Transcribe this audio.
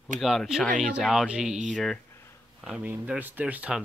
We got a Chinese algae eater. I mean, there's tons.